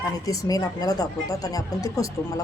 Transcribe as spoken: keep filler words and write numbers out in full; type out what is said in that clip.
आणि ती स्मेल आपल्याला दाखवतात आणि आपण ते फसतो. मला.